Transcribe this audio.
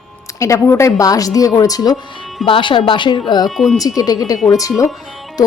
এটা পুরোটাই বাঁশ দিয়ে করেছিল, বাঁশ আর বাঁশের কঞ্চি কেটে কেটে করেছিল। তো।